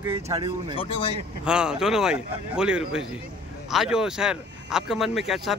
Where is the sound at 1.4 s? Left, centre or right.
Centre.